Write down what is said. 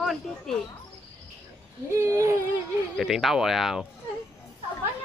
弟弟。别顶到我了。